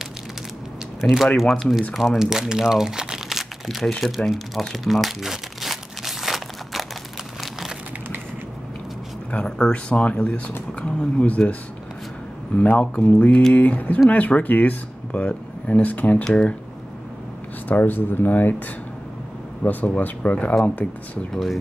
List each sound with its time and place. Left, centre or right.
1.0 s speech: centre
4.3 s crumpling: centre
9.3 s speech: left
12.5 s speech: left
17.6 s speech: left
19.6 s speech: left
21.3 s speech: centre